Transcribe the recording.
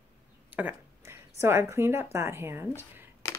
Okay, so I've cleaned up that hand.